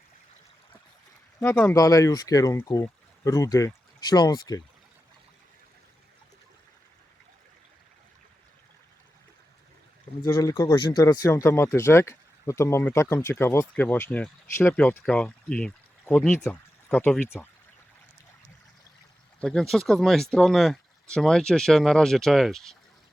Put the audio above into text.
No tam dalej już w kierunku Rudy Śląskiej. Więc jeżeli kogoś interesują tematy rzek, no to mamy taką ciekawostkę właśnie Ślepiotka i Kłodnica w Katowicach. Tak więc wszystko z mojej strony. Trzymajcie się, na razie, cześć.